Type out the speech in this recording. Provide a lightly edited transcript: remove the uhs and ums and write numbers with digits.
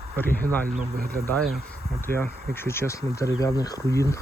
Оригінально виглядає. От я, якщо чесно, дерев'яних руїн.